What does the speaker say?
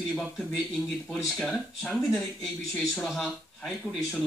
বক্তব্যে ইঙ্গিত পরিষ্কার, সাংবিধানিক এই বিষয়ে সুরাহা হাইকোর্টের শুধু।